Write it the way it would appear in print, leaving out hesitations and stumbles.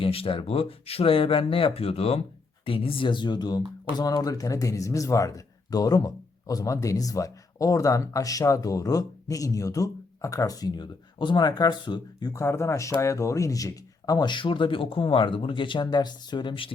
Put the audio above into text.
Gençler bu. Şuraya ben ne yapıyordum? Deniz yazıyordum. O zaman orada bir tane denizimiz vardı. Doğru mu? O zaman deniz var. Oradan aşağı doğru ne iniyordu? Akarsu iniyordu. O zaman akarsu yukarıdan aşağıya doğru inecek. Ama şurada bir okum vardı. Bunu geçen derste söylemiştik.